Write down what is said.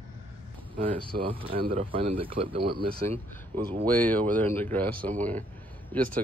Alright, so I ended up finding the clip that went missing. It was way over there in the grass somewhere. It just took